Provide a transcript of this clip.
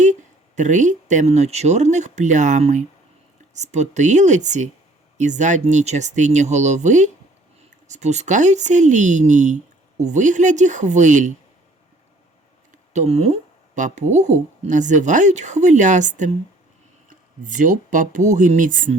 Три темно-чорних плями. З потилиці і задній частині голови спускаються лінії у вигляді хвиль. Тому папугу називають хвилястим. Дзьоб папуги міцний.